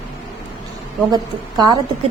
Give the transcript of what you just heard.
உங்கள் காரத்துக்கு.